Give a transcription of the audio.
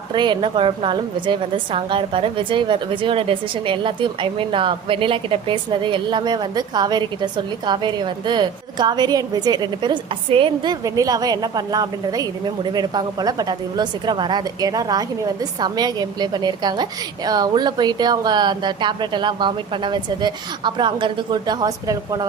டாக்டரே என்ன குழப்பினாலும் விஜய் வந்து ஸ்ட்ராங்காக இருப்பார். விஜயோட டெசிஷன் எல்லாத்தையும், ஐ மீன் வெண்ணிலா கிட்ட பேசினது எல்லாமே வந்து காவேரி கிட்ட சொல்லி, காவேரி அண்ட் விஜய் ரெண்டு பேரும் சேர்ந்து வெண்ணிலாவை என்ன பண்ணலாம் அப்படின்றத இனிமேல் முடிவெடுப்பாங்க போல. பட் அது இவ்வளோ சீக்கிரம் வராது. ஏன்னா ராகினி வந்து செம்மையாக கேம் ப்ளே பண்ணியிருக்காங்க. உள்ளே போயிட்டு அவங்க அந்த டேப்லெட் எல்லாம் வாமிட் பண்ண வச்சது, அப்புறம் அங்கேருந்து கூப்பிட்டு ஹாஸ்பிட்டலுக்கு போன.